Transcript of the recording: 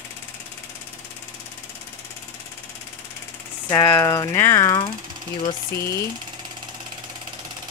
So now you will see.